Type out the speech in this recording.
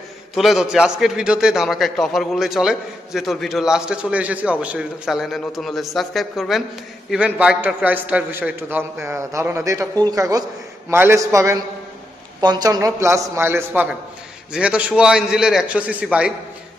তুলে ধরছি। আজকের ভিডিওতে ধামাকা একটা অফার বললেই চলে, যেহেতু ভিডিও লাস্টে চলে এসেছি, অবশ্যই চ্যানেলে নতুন হলে সাবস্ক্রাইব করবেন। ইভেন বাইকটার প্রাইসটার বিষয়ে একটু ধারণা দিই। এটা ফুল কাগজ, মাইলেজ পাবেন 55 প্লাস মাইলেজ পাবেন। যেহেতু সোয়া ইঞ্জিনের 100 সিসি বাইক।